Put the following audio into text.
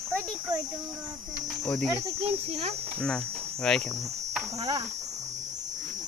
ওদিকে। কিনছি না? না, রাইখেন। ভাড়া।